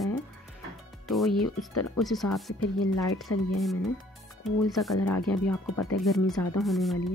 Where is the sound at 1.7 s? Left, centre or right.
Left.